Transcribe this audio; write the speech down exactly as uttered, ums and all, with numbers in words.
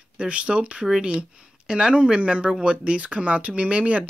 They're so pretty. And I don't remember what these come out to be. Maybe a